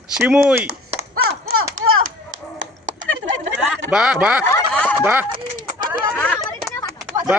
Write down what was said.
শিমুই। বাহ বাহ বাহ। বাহ।